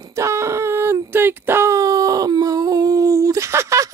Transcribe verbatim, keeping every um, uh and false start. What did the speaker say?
Take the mold.